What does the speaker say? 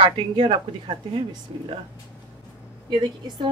काटेंगे और आपको दिखाते हैं। बिस्मिल्लाह। ये देखिए इस तरह।